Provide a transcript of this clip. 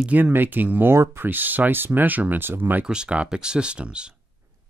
Begin making more precise measurements of microscopic systems.